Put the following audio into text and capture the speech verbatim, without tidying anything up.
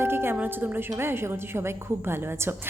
কেমন আছো তোমরা সবাই? আশা করছি সবাই খুব ভালো আছো।